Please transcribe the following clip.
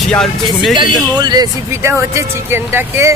Basically মূল রেসিপিটা হচ্ছে চিকেনটাকে।